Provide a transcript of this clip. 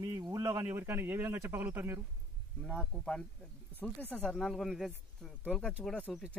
మీ ఊళ్ళో కానీ ఎవరికైనా ఏ విధంగా చెప్పగలుగుతారు మీరు? నాకు పంట చూపిస్తా సార్, నలుగురిని తోలుకొచ్చి కూడా చూపించాను.